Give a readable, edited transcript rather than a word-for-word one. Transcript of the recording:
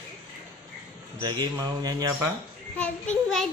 Zaki mau nyanyi apa? Happy.